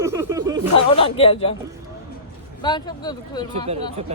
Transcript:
Ben oradan geleceğim. Ben çok gözüküyorum arkadaşlar.